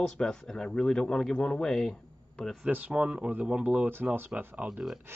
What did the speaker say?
Elspeth, and I really don't want to give one away, but if this one or the one below it's an Elspeth, I'll do it.